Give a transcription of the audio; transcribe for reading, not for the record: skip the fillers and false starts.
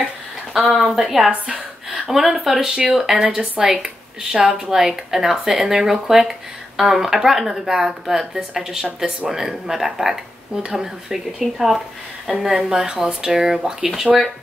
But yeah, so I went on a photo shoot and I just like shoved like an outfit in there real quick. I brought another bag, but this, I just shoved this one in my backpack. Little Tommy Hilfiger tank top, and then my Hollister walking short.